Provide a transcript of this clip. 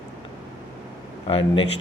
And next.